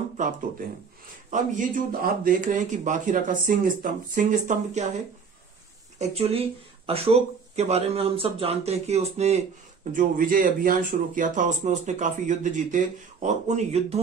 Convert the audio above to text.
प्राप्त होते हैं। अब ये जो आप देख रहे हैं कि बाखिरा का सिंह स्तंभ, सिंह स्तंभ क्या है? एक्चुअली अशोक के बारे में हम सब जानते हैं कि उसने जो विजय अभियान शुरू किया था उसमें उसने काफी युद्ध जीते और उन युद्धों